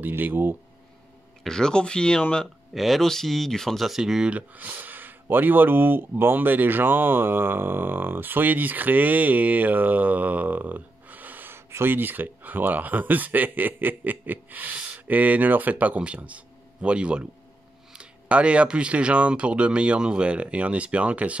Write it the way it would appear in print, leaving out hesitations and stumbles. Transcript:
D'illégaux. Je confirme, elle aussi, du fond de sa cellule. Voilà, voilou. Bon, ben les gens, soyez discrets et soyez discrets. Voilà. Et ne leur faites pas confiance. Voilà, voilou. Allez, à plus les gens pour de meilleures nouvelles et en espérant qu'elles